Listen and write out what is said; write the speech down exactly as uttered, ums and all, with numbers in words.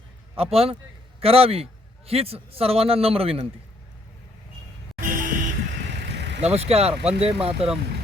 आपण करावी, हीच सर्वांना नम्र विनंती. नमस्कार, वंदे मातरम.